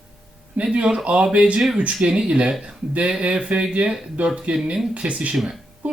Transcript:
Ne diyor? ABC üçgeni ile DEFG dörtgeninin kesişimi.